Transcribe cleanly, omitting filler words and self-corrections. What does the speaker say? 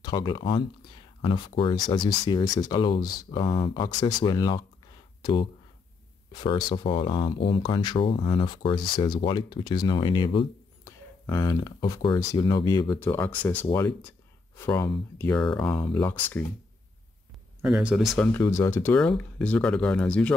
Toggle on. And of course, as you see here, it says allows access when locked to, first of all, home control, and of course it says wallet, which is now enabled. And of course, you'll now be able to access wallet from your lock screen. Alright guys, so this concludes our tutorial. This is Ricardo Gardner as usual.